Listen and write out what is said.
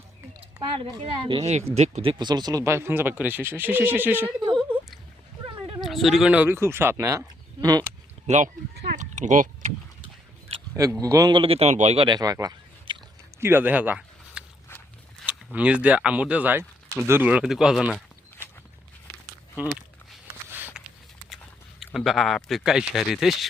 দেখবো দেখবো, চলো চলো, বাই ফোন যাবাই করে। শেষ শেষ শেষ শেষ। চুরি করে নেবে, খুব স্বাদ না? যাও গো। গঙ্গল কি তোমার ভয় করে? একলা একলা কি বা দেখা যা, নিচ দিয়ে আমুর দিয়ে যায়, দূর কোয়া না। বাপরে, কাই সারি।